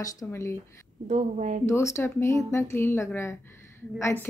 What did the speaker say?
आज तो मिली। दो हुआ है। दो स्टेप में ही इतना क्लीन लग रहा है। आई।